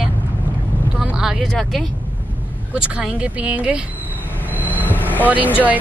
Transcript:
तो हम आगे जाके कुछ खाएंगे पिएंगे और इंजॉय।